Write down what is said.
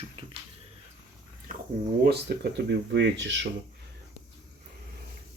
Хвостика тобі вичешемо.